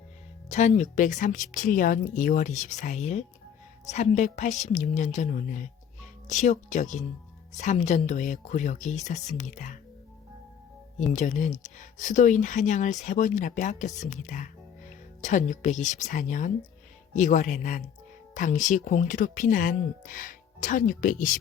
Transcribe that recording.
1637년 2월 24일 386년 전 오늘 치욕적인 삼전도의 굴욕이 있었습니다. 인조는 수도인 한양을 세 번이나 빼앗겼습니다. 1624년 이괄의 난, 당시 공주로 피난.